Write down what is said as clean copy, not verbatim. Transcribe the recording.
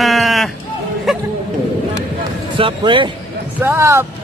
What's up, pre? What's up?